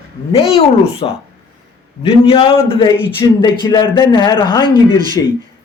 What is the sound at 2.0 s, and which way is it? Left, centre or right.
Speech, left.